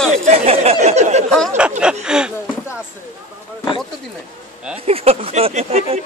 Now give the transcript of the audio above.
কত দিলেন? হ্যাঁ।